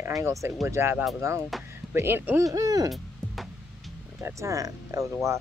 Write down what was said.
I ain't gonna say what job I was on, but I got time. That was a while.